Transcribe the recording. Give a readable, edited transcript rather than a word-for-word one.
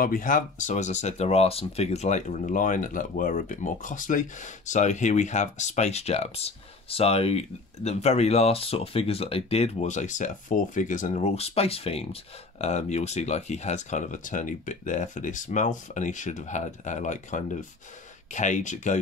We have, so as I said, there are some figures later in the line that were a bit more costly. So here we have Space Jabz. So the very last sort of figures that they did was a set of 4 figures, and they're all space themed. You'll see like he has kind of a turny bit there for this mouth, and he should have had a like kind of cage that goes